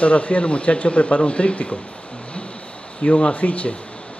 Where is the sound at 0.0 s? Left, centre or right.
Left.